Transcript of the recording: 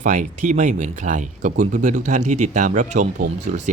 ไฟที่ไม่เหมือนใคร ขอบคุณเพื่อนๆทุกท่านที่ติดตามรับชมผมสุรเสียง